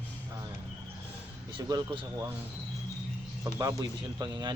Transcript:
Isugal ko sa kuang pagbaboy bisan pang ingani.